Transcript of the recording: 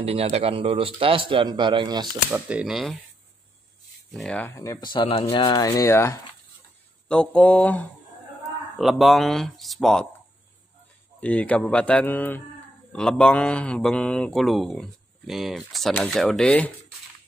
Dinyatakan lulus tes dan barangnya seperti ini. Ini ya, ini pesanannya ini ya. Toko Lebong Sport di Kabupaten Lebong, Bengkulu. Ini pesanan COD.